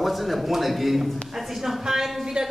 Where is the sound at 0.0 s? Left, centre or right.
Centre.